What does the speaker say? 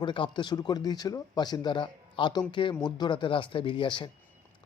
করে কাঁপতে শুরু করে দিয়েছিল। বাসিন্দারা আতঙ্কে মধ্যরাতে রাস্তায় বেরিয়ে আসেন।